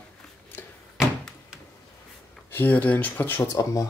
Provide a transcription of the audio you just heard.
Hier den Spritzschutz abmachen.